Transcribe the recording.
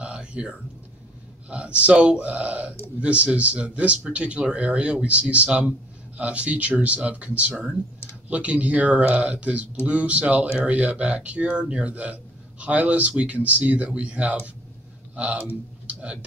Here. So this is this particular area. We see some features of concern. Looking here at this blue cell area back here near the hilus, we can see that we have